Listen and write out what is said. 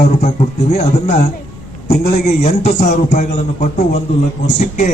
ರೂಪಾಯಿ ಕೊಡ್ತೀವಿ. ಅದನ್ನ ತಿಂಗಳಿಗೆ 8,000 ರೂಪಾಯಿಗಳನ್ನು ಕೊಟ್ಟು 1 ವರ್ಷಕ್ಕೆ.